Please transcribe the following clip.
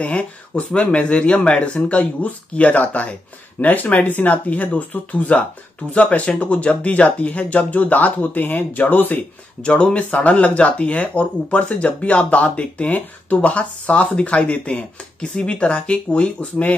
हैं उसमें mezereum medicine का यूज किया जाता है। नेक्स्ट मेडिसिन आती है दोस्तों thuja. Thuja patient को जब दी जाती है जब जो दांत होते हैं जड़ों में सड़न लग जाती है और ऊपर से जब भी आप दांत देखते हैं तो वह साफ दिखाई देते हैं, किसी भी तरह के कोई उसमें।